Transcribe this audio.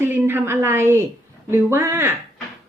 ซิลินทำอะไร หรือว่า